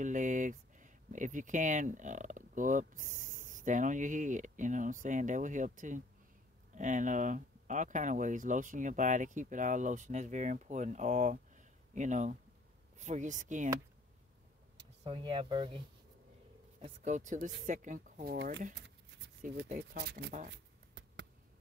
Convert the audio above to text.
Legs. If you can, go up, stand on your head. You know what I'm saying? That will help too. And all kind of ways. Lotion your body. Keep it all lotion. That's very important. All, you know, for your skin. So yeah, Virgie. Let's go to the second card. See what they talking about.